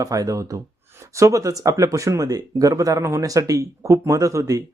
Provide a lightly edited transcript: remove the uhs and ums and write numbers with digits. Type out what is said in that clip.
फायदा होतो. सोबतच आपल्या पशूंमध्ये गर्भधारणा होण्यासाठी खूप मदत होते.